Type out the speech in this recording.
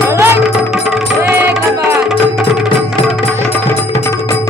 एक नंबर.